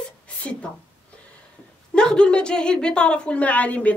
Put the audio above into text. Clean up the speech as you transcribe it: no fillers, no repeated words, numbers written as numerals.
6. ناخذ المجاهيل بطرف والمعالم.